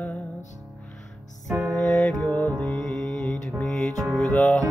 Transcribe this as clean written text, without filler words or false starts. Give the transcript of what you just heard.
Savior, lead me to the